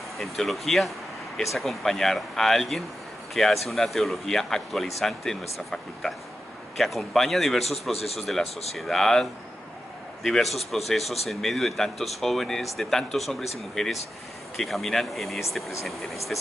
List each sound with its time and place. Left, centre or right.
0.2 s a man's voice: centre